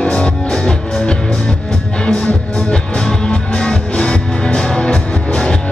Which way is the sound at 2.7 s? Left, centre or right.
Centre.